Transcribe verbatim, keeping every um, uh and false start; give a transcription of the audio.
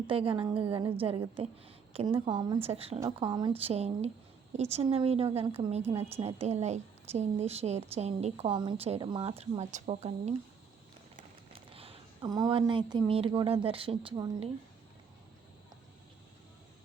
ఇంతే ఘనంగా కానీ జరిగితే కింద కామెంట్ సెక్షన్లో కామెంట్ చేయండి. ఈ చిన్న వీడియో కనుక మీకు నచ్చినైతే లైక్ చేయండి, షేర్ చేయండి, కామెంట్ చేయడం మాత్రం మర్చిపోకండి. అమ్మవారిని అయితే మీరు కూడా దర్శించుకోండి.